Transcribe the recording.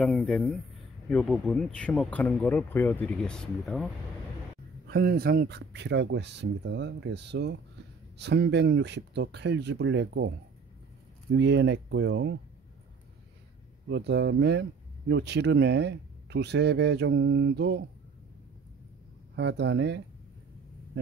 된 이 부분 취목하는 거를 보여드리겠습니다. 환상박피라고 했습니다. 그래서 360도 칼집을 내고 위에 냈고요. 그 다음에 요 지름에 두세 배 정도 하단에.